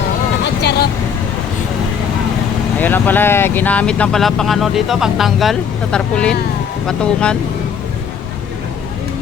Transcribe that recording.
Charot. Ayun lang pala, ginamit lang pala pang ano dito, pangtanggal sa tarpaulin, patungan.